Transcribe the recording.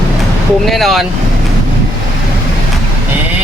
คุ้มแน่นอน นี่